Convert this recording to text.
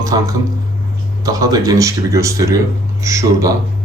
Tankın daha da geniş gibi gösteriyor. Şuradan.